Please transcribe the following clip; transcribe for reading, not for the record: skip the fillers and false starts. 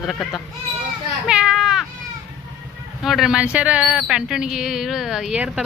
ಅದ್ರಕತ್ತ. ನೋಡ್ರಿ, ಮನುಷ್ಯರ ಪ್ಯಾಂಟುಣಿಗೆ ಏರ್ತಾರ.